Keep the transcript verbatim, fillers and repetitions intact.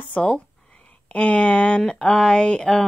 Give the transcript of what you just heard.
And I um,